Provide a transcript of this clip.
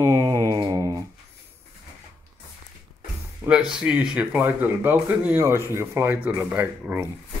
Let's see if she fly to the balcony or she fly to the back room.